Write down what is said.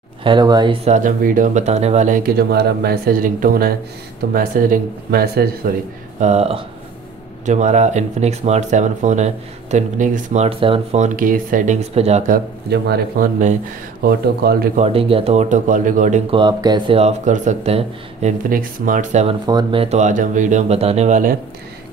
Hello guys, आज हम video में बताने वाले हैं कि जो हमारा मैसेज रिंगटोन है, तो जो हमारा Infinix smart 7 phone है, तो Infinix smart 7 phone की सेटिंग्स पे जाकर जो हमारे फ़ोन में auto call recording है, तो auto call recording को आप कैसे ऑफ़ कर सकते हैं Infinix smart 7 phone में, तो आज हम वीडियो में बताने वाले हैं।